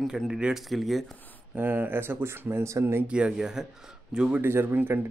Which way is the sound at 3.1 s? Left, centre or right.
Right.